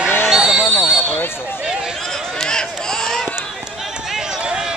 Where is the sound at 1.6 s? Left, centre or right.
Centre.